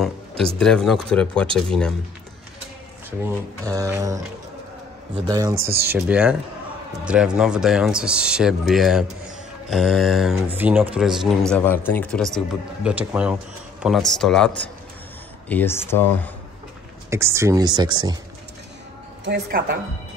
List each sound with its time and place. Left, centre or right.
0.6 s speech: centre
3.1 s speech: centre
17.1 s speech: centre
19.2 s speech: right